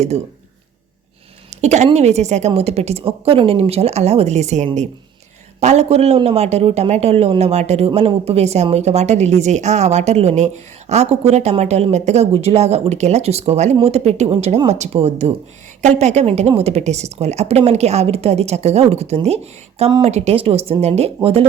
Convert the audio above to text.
ఇక అన్నీ వేసేసాక మూత పెట్టి ఒక్క 2 నిమిషాలు అలా వదిలేసేయండి. పాలకూరలో ఉన్న వాటరు, టమాటోల్లో ఉన్న వాటరు, మనం ఉప్పు వేసాము, ఇక వాటర్ రిలీజ్ అయ్యి ఆ వాటర్లోనే ఆకుకూర టమాటాలు మెత్తగా గుజ్జులాగా ఉడికేలా చూసుకోవాలి. మూత పెట్టి ఉంచడం మర్చిపోవద్దు. కలిపాక వెంటనే మూత పెట్టేసేసుకోవాలి. అప్పుడే మనకి ఆవిరితో అది చక్కగా ఉడుకుతుంది, కమ్మటి టేస్ట్ వస్తుందండి. వదల.